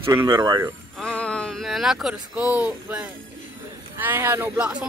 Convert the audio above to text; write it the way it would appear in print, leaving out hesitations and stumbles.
In the middle right here. Man, I could have scored, but I ain't had no blocks on.